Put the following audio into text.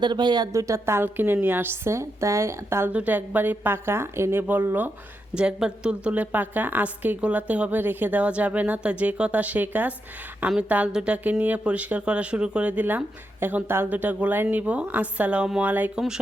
ভাইয়া দুইটা তাল কিনে নিয়ে আসছে, তাই তাল দুটো একবারই পাকা এনে বলল যে একবার তুলতুলে পাকা, আজকেই গোলাতে হবে, রেখে দেওয়া যাবে না। তো যে কথা সে কাজ, আমি তাল দুটাকে নিয়ে পরিষ্কার করা শুরু করে দিলাম। এখন তাল দুটা গোলায় নিব। আসসালামু আলাইকুম।